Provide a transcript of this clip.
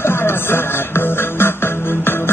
Saat.